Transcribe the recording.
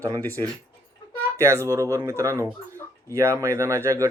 होताना दिसेल. त्याचबरोबर मित्रांनो, या मैदानाच्या गट.